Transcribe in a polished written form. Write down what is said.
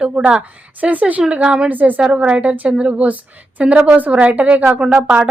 కూడా sensational comments చేశారు writer Chandrabose. Chandrabose రైటరే కాకుండా పాట.